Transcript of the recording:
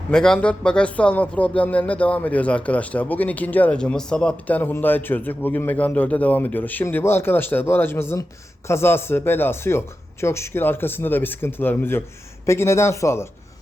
Megane 4 bagaj su alma problemlerine devam ediyoruz arkadaşlar. Bugün ikinci aracımız. Sabah bir tane Hyundai çözdük. Bugün Megane 4'e devam ediyoruz. Şimdi bu arkadaşlar, bu aracımızın kazası belası yok. Çok şükür arkasında da bir sıkıntılarımız yok. Peki neden su alır?